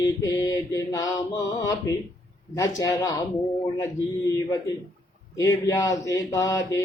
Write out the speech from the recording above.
సీతేతి నామాపి న చ రామో న జీవతి. దేవ్యా సీతాదేవి.